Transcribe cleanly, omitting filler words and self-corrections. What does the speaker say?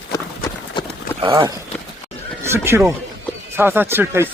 아, 10km 447 페이스.